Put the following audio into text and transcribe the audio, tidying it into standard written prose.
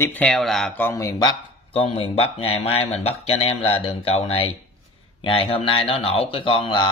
Tiếp theo là con miền Bắc. Con miền Bắc ngày mai mình bắt cho anh em là đường cầu này. Ngày hôm nay nó nổ cái con là.